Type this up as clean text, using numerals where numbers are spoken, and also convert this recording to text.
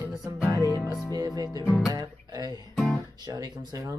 Into somebody, it must be a victory lap. Ayy, shawty come sit on.